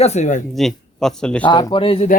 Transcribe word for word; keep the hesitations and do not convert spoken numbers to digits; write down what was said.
আছে ভাই? জি, পাঁচচল্লিশ টাকা। তারপরে এই যে।